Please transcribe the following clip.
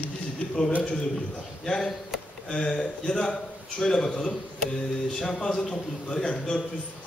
Ciddi ciddi problem çözebiliyorlar. Yani ya da şöyle bakalım, şempanze toplulukları yani 400.